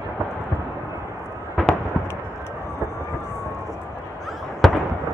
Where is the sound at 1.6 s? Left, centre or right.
Centre.